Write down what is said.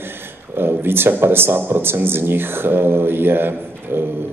Víc jak 50% z nich je